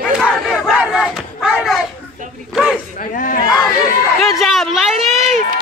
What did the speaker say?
Good job, ladies.